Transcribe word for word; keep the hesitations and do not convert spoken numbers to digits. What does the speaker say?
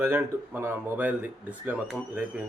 Present మన మొబైల్ది display మొత్తం ఇదైపోయింది.